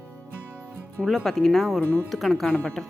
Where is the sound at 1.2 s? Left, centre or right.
Centre.